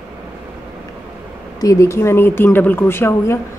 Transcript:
तो ये देखिए मैंने ये 3 डबल क्रोशिया हो गया।